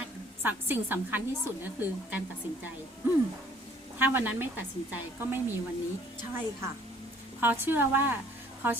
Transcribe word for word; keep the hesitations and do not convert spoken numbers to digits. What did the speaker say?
สิ่งสำคัญที่สุดก็คือการตัดสินใจ อืม ถ้าวันนั้นไม่ตัดสินใจก็ไม่มีวันนี้ ใช่ค่ะ พอเชื่อว่าพอ